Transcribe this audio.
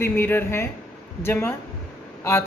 Mirror हैं जमा।